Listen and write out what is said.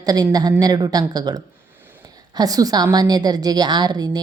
10ರಿಂದ 12 ಟಂಕಗಳು. ಹಸು ಸಾಮಾನ್ಯ ದರ್ಜೆಗೆ 6ರಿಂದ.